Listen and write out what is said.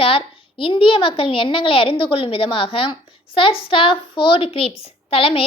இந்திய மக்களின் எண்ணங்களை அறிந்து கொள்ளும் விதமாக sir Stafford grips தலைமையில்.